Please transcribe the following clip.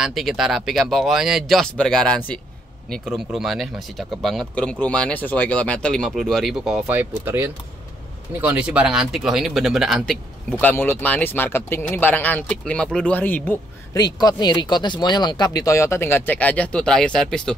Nanti kita rapikan, pokoknya jos bergaransi. Ini krum-krumannya masih cakep banget. Krum-krumannya sesuai kilometer 52.000. Kofai puterin. Ini kondisi barang antik loh, ini bener-bener antik. Bukan mulut manis marketing, ini barang antik 52.000. Record nih, recordnya semuanya lengkap di Toyota, tinggal cek aja tuh terakhir servis tuh.